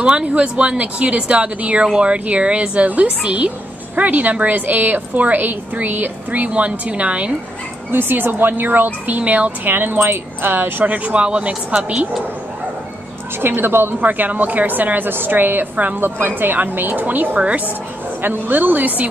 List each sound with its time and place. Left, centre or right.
0.0 s a woman's voice: right
7.9 s a woman's voice: right
9.8 s a woman's voice: right
13.4 s a woman's voice: right
14.0 s a woman's voice: right